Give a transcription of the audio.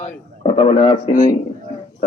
কথা বলে আসেনি।